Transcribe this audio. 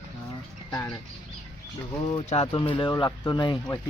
હા. તાણે. ડોહો ચા તો મેલે એવું લાગતો નહીં. ઓયથી.